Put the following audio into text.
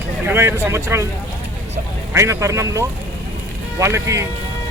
25 సంవత్సరాలు అయిన తరుణంలో వాళ్ళకి.